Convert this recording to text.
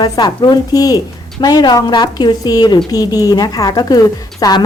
ศัพท์รุ่นที่ไม่รองรับ QC หรือ PD นะคะ ก็คือสาม